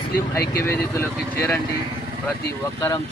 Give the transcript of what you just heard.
ముస్లిం ఐక్యవేదికలోకి చేరండి. ప్రతి ఒక్కరం.